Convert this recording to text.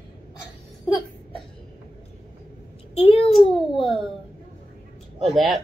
Ew. Oh, that.